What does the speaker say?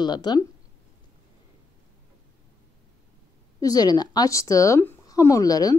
Üzerine açtığım hamurların.